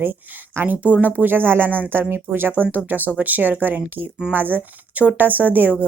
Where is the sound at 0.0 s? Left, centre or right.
Right.